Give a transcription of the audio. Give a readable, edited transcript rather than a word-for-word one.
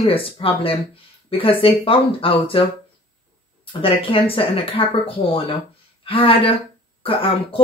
Serious problem because they found out that a Cancer and a Capricorn had